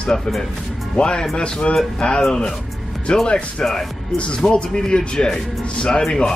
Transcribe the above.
Stuff in it. Why I mess with it, I don't know. Till next time, this is Multimedia J, signing off.